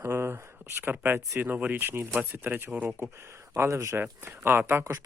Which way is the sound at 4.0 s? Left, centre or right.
Right.